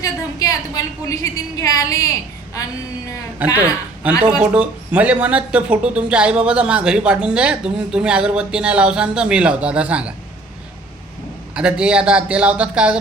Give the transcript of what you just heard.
धमक्या, तुम्हाला पोलीस येतील घ्यायले आणि तो फोटो मला म्हणत, तो फोटो तुमच्या आईबाबाचा मा घरी पाठवून द्या, तुम्ही अगरबत्ती नाही लावसान तर मी लावतो. आता सांगा, आता ते लावतात का?